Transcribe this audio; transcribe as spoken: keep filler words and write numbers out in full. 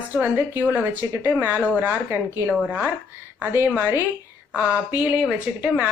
First வந்து கியூவில் வச்சுக்கிட்டு மேலே ஒரு ஆர்க் அண்ட் கீழே ஒரு ஆர்க். அதே மாதிரி பீலையும் வச்சுக்கிட்டு மேலே.